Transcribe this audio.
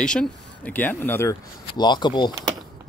Again, another lockable